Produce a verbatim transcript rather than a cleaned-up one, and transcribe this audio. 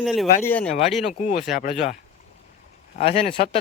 Finally વાડી અને વાડીનો કૂવો છે આપણે. જો આ આ છે ને સતત.